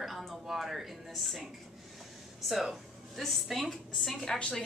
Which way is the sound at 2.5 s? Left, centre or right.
Centre.